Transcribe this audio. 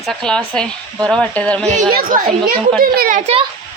Class आहे, बरं वाटतं जर म्हणजे घरात बसून बसून कंटाळा येतो.